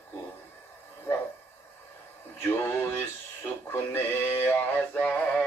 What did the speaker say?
को, जो इस सुखने आजाद।